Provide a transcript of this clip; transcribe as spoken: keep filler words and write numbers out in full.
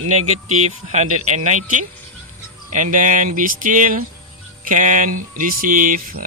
Negative one hundred nineteen, and then we still can receive.